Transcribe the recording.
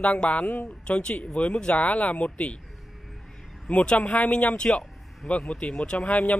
Đang bán cho anh chị với mức giá là 1 tỷ 125 triệu. Vâng, 1 tỷ 125.